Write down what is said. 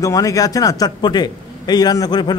অনেকে আছে না চটপটে এই রান্না করে ফেললো।